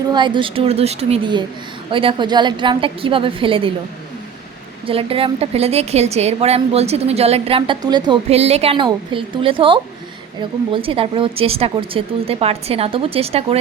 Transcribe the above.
শুরু হয় দুষ্টুর দুষ্টুমি দিয়ে। ওই দেখো জলের ড্রামটা কিভাবে ফেলে দিল, জলের ড্রামটা ফেলে দিয়ে খেলছে। এরপরে আমি বলছি তুমি জলের ড্রামটা তুলে থো, ফেললে কেন, তুলে থো, এরকম বলছি। তারপরে ও চেষ্টা করছে, তুলতে পারছে না, তবু চেষ্টা করে।